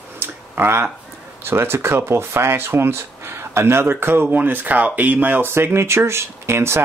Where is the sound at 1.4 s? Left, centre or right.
Right.